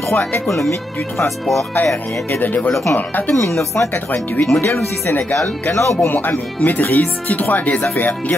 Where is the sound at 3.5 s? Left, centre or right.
Left.